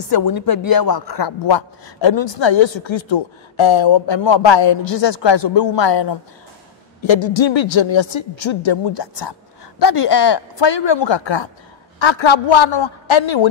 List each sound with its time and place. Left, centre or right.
0.0 s a man's voice: left